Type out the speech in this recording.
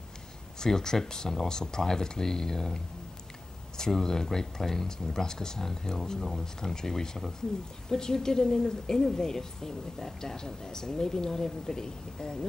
Field trips and also privately through the Great Plains and the Nebraska Sand Hills and all this country. We sort of... But you did an innovative thing with that database, and maybe not everybody